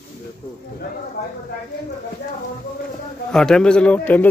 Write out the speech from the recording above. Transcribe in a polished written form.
हाँ, temperature low, temperature.